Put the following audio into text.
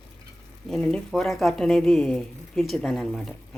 నేనండి ఫోరా కార్ట్ అనేది పీల్చేదాన్ని అనమాట.